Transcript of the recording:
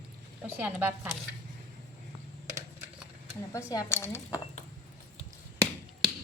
પછી આને બાફવાની અને પછી આપણે એને.